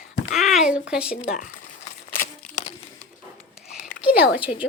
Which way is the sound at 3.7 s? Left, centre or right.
Centre.